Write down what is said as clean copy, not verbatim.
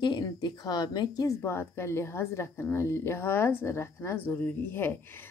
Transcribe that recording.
کے انتخاب میں کس بات کا لحاظ رکھنا ضروری ہے؟